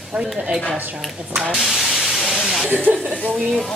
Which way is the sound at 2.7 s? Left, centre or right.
Right.